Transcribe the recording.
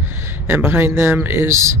And behind them is